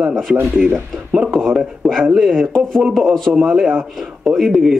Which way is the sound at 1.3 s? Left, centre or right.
Centre.